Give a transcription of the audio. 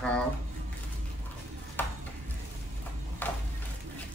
How?